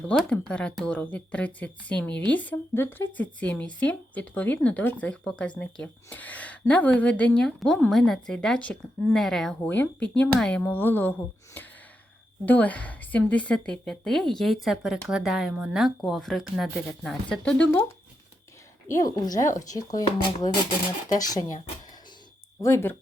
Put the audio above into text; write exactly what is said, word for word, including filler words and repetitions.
Було температуру від тридцять сім і вісім до тридцять сім і сім відповідно до цих показників. На виведення, бо ми на цей датчик не реагуємо, піднімаємо вологу до сімдесяти п'яти, яйце перекладаємо на коврик на дев'ятнадцяту добу і вже очікуємо виведення пташеня. Вибір.